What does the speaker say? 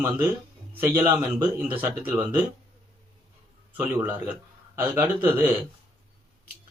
வந்து செய்யலாம் என்பது இந்த சட்டத்தில் வந்து சொல்லியுள்ளார்கள். அதுக்கு அடுத்தது.